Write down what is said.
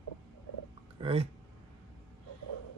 Okay.